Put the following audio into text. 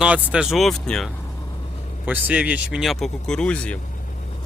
15 жовтня. Посів ячменя по кукурузі.